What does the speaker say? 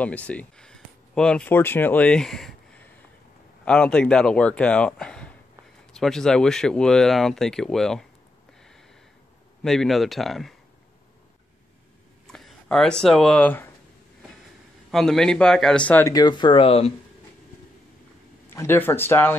Let me see. Well, unfortunately, I don't think that'll work out. As much as I wish it would, I don't think it will. Maybe another time. Alright, so on the Minibike, I decided to go for a different styling.